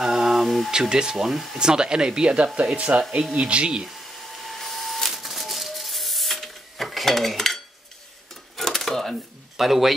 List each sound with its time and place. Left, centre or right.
0.0 s a sound: centre
0.7 s speech: centre
1.6 s speech: centre
4.4 s rub: centre
8.5 s a sound: centre
9.6 s a man's voice: centre